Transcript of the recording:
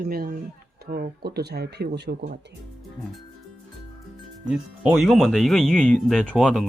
주면 더 꽃도 잘 피우고 좋을 것 같아요. 이건 뭔데? 이게 내 좋아하던.